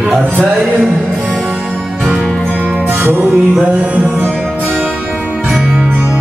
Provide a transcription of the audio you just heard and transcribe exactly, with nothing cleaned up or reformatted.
あたゆ恋は。